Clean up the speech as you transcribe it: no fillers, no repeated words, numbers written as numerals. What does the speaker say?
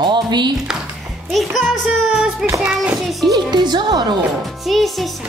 Ovi. Il coso speciale, sì. Il tesoro! Sì.